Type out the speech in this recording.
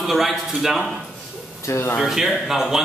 To the right, two down. Two down. You're here. Now one.